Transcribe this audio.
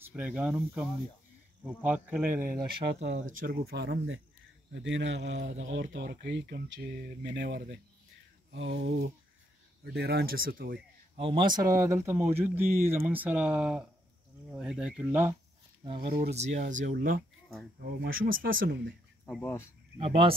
سپریګان هم کم دي. یو پاک کلی دی. دا شاته د چرګو فارم دی، د دې نه هغه دغه ورته ورکوي کوم چې مینیور دی او ډیران چې څه ته وایي. او ما سره دلته موجود دي زمونږ سره هدایت الله، هغه ورور ضیاء الله. او ماشوم ستاسو نوم دی؟ عباس. عباس.